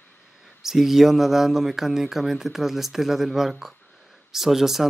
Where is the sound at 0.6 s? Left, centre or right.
Centre.